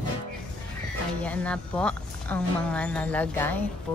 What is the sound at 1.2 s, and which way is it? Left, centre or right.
Speech, centre.